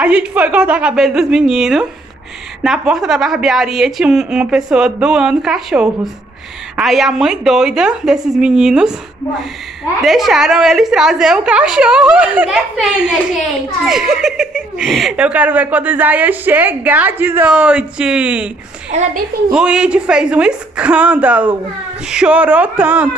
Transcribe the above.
A gente foi cortar o cabelo dos meninos. Na porta da barbearia tinha uma pessoa doando cachorros. Aí a mãe doida desses meninos deixaram eles trazer o cachorro. Ainda é fêmea, gente. Eu quero ver quando Isaías chegar de noite. Ela é bem fininha. Luigi fez um escândalo. Chorou tanto.